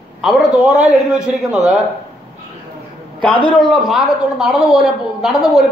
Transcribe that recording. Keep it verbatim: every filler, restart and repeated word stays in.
അവിടെ തോറായിൽ എഴുതി വെച്ചിരിക്കുന്നത് കതിരുള്ള ഭാഗത്തോട് നടന്നു പോലെ നടന്നു പോലും.